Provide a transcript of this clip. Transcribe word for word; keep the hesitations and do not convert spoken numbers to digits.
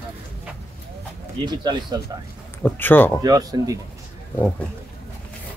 ये भी चालीस चलता है। अच्छा। प्योर सिंधी है। ओहो।